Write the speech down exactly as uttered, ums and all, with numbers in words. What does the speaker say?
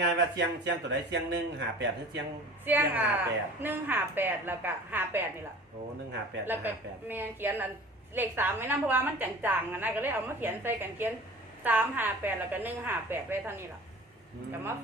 ง่ายๆว่าเสียงเสียงตัวใดเสียงหนึ่งห้าแปดหรือเสียง เสียงอ่า ห้าแปด หนึ่งห้าแปดแล้วก็ห้าแปดนี่ล่ะ โอ้หนึ่งห้าแปด แล้วก็ ห้าแปด แม่เขียนอันเลขสามไว้นำเพราะว่ามันจางๆอะนะก็เลยเอามาเขียนใส่กันเขียนสามห้าแปดแล้วก็หนึ่งห้าแปดไว้เท่านี้ล่ะ ก็มา